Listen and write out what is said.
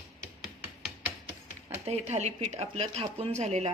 आता हे थालीपीठ आपलं थापून झालेलं.